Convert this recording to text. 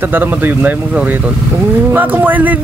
Tanda naman to yun na mo sa tol. Oh. Mako mo.